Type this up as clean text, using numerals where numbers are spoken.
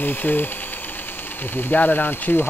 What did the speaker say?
Need to. If you've got it on too